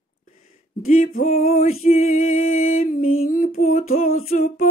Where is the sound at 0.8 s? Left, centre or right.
Left.